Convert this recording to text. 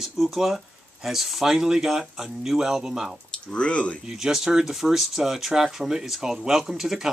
Ookla has finally got a new album out. Really? You just heard the first track from it. It's called Welcome to the